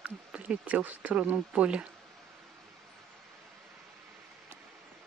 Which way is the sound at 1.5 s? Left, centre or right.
Right.